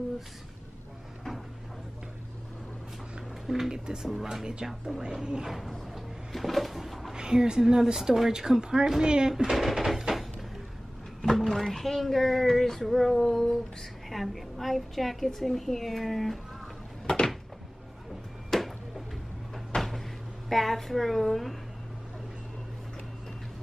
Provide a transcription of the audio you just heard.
Let me get this luggage out the way. Here's another storage compartment. More hangers, ropes, have your life jackets in here. Bathroom.